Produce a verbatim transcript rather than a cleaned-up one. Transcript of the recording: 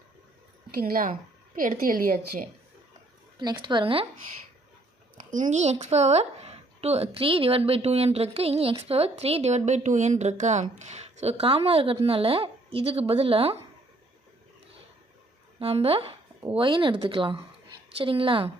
ஓகேங்களா இப்போ எடுத்து எழுதியாச்சு நெக்ஸ்ட் பாருங்கள் இங்கேயும் x power two three divide by two n இருக்குது இங்கேயும் x power three divide by two n இருக்கா ஸோ காமனாக இருக்கிறதுனால இதுக்கு பதிலாக நம்ம ஒய்னு எடுத்துக்கலாம் சரிங்களா?